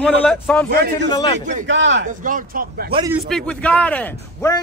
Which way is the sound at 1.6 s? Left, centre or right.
Right.